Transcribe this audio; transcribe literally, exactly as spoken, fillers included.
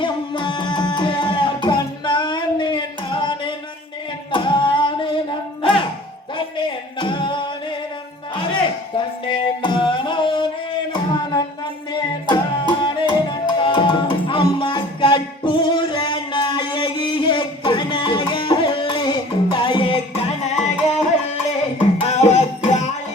அம்மா. தன்னானே நானே நன்னே நானே நன்னா, தன்னே நானே நன்னா, தன்னே நானே நானே நன்னே நானே நன்னா. அம்மா கற்பூர நாயகியே கனகவல்லி, தாயே கனகவல்லி, அவ காளி.